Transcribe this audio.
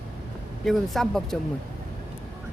이건 쌈밥 전문.